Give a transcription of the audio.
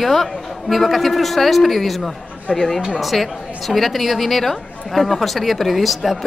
Mi vocación frustrada es periodismo. Periodismo. Sí, si hubiera tenido dinero, a lo mejor sería periodista.